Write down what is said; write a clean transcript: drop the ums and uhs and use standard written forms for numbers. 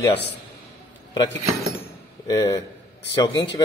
Aliás, para que se alguém tiver